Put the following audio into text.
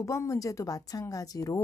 9번 문제도 마찬가지로